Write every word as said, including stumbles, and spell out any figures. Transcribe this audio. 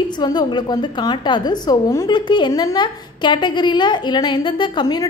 வந்து உங்களுக்கு வந்து காட்டாது. ஸோ உங்களுக்கு என்னென்ன கேட்டகரியில் இல்லைனா எந்தெந்த கம்யூனிட்டி.